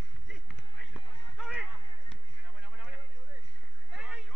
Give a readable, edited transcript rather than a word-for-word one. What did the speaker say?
Buena, buena, buena, buena.